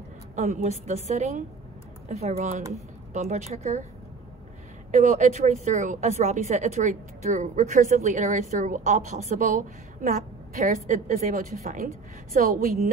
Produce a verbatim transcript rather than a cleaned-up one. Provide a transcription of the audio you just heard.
Um, with the setting, if I run BumbaChecker, it will iterate through, as Robbie said, iterate through, recursively iterate through all possible map pairs it is able to find. So we